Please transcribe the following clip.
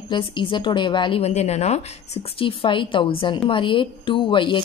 Plus இசட்டோடைய value வந்து என்னன்னா 65,000. மாதிரியே 2y.